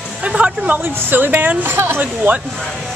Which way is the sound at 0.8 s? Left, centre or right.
Right.